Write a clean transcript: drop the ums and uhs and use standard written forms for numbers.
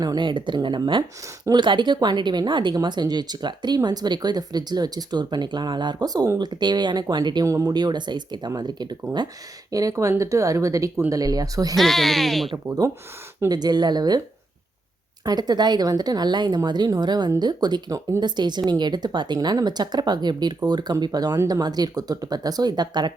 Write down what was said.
உடனே எடுத்துருங்க. நம்ம உங்களுக்கு அதிக குவான்டிட்டி வேணால் அதிகமாக செஞ்சு வச்சுக்கலாம். 3 மந்த்ஸ் வரைக்கும் இதை ஃப்ரிட்ஜில் வச்சு ஸ்டோர் பண்ணிக்கலாம், நல்லாயிருக்கும். ஸோ உங்களுக்கு தேவையான குவான்டிட்டி உங்கள் முடியோட சைஸ்க்கு ஏற்ற மாதிரி கேட்டுக்கோங்க. எனக்கு வந்துட்டு 60 அடி கூந்தல் இல்லையா, ஸோ எனக்கு வந்துட்டு இது மட்டும் போதும் இந்த ஜெல் அளவு. அடுத்ததாக இது வந்துட்டு நல்லா இந்த மாதிரி நுரை வந்து கொதிக்கணும். இந்த ஸ்டேஜில் நீங்கள் எடுத்து பார்த்தீங்கன்னா நம்ம சக்கரை பாகு எப்படி இருக்கும், ஒரு கம்பி பதம் அந்த மாதிரி இருக்கும் தொட்டு பார்த்தா. ஸோ இதான் கரெக்ட்.